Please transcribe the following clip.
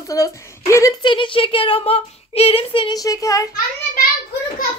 Yerim seni şeker ama. Yerim seni şeker. Anne ben kuru.